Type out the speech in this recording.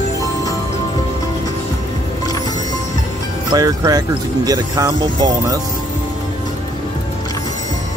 Firecrackers, you can get a combo bonus.